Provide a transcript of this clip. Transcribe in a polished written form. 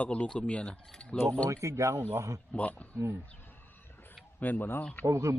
กับลูกกับเมียนะ ลอง บ่ ให้กรีดยางบ่ บ่ แม่นบ่เนาะ ผมคือ